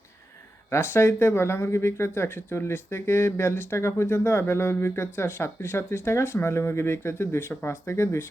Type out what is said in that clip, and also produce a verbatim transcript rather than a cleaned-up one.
রাজশাহীতে ব্রয়লার মুরগি বিক্রি হচ্ছে একশো চল্লিশ থেকে বিয়াল্লিশ টাকা পর্যন্ত, অ্যাভেলেবল বিক্রি হচ্ছে সাতত্রিশ সাতত্রিশ টাকা। সোনালী মুরগি বিক্রি হচ্ছে দুইশো পাঁচ থেকে দুইশো।